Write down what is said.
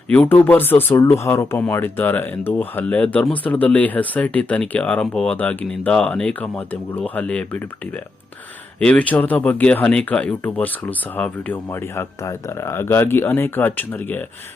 YouTubers ಸುಳ್ಳು ಆರೋಪ ಮಾಡಿದ್ದಾರೆ ಎಂದು ಹಲ್ಲೆ. ಧರ್ಮಸ್ಥಳದಲ್ಲಿ ಎಸ್ಐಟಿ ತನಿಖೆ ಆರಂಭವಾದಾಗಿನಿಂದ ಅನೇಕ ಮಾಧ್ಯಮಗಳು ಹಲ್ಲೆಯ ಬೀಡುಬಿಟ್ಟಿವೆ. ಈ ವಿಚಾರದ ಬಗ್ಗೆ ಅನೇಕ ಯೂಟ್ಯೂಬರ್ಸ್ಗಳು ಸಹ ವಿಡಿಯೋ ಮಾಡಿ ಹಾಕ್ತಾ ಇದ್ದಾರೆ. ಹಾಗಾಗಿ ಅನೇಕ ಜನರಿಗೆ.